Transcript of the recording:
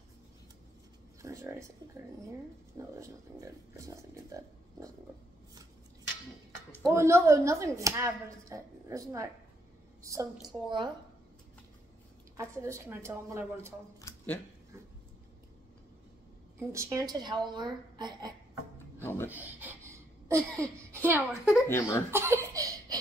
Is there anything good in here? No, there's nothing good. There's nothing good that. Nothing good. Well, no, nothing we have, but there's not some flora. After this, can I tell them what I want to tell them? Yeah. Enchanted Helmer. Helmet. Hammer. Hammer.